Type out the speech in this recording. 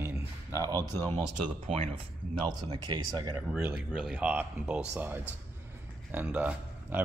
Almost to the point of melting the case. I got it really, really hot on both sides. And I